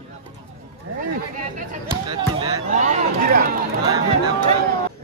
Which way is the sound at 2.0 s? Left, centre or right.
Centre.